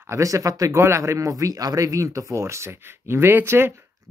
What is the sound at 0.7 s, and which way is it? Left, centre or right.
Speech, right.